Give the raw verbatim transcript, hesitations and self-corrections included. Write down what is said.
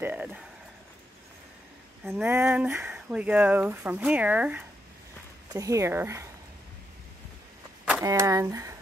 Did. And then we go from here to here, and